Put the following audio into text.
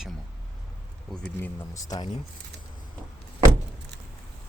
У відмінному стані.